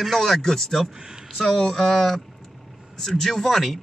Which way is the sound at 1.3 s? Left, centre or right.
Centre.